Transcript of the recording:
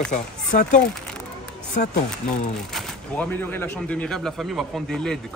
Ça? Satan. Satan. Non, non, non. Pour améliorer la chambre de mes rêves, la famille, on va prendre des LED.